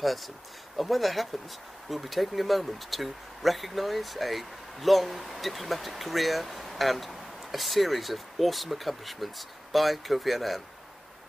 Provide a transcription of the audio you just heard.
Person. And when that happens, we'll be taking a moment to recognise a long diplomatic career and a series of awesome accomplishments by Kofi Annan.